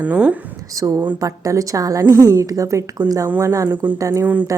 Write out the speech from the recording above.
So బట్టలు చాలా నీట్గా పెట్టుకుందాము అని అనుకుంటానే ఉంటాను.